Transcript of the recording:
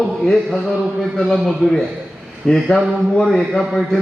1000 रुपये त्याला मजुरी आहे. एका रूमवर एका पैठे.